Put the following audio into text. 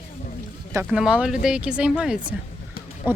Так, немало людей, які займаються. О,